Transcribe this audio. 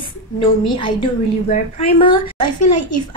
Know me, I don't really wear primer. I feel like if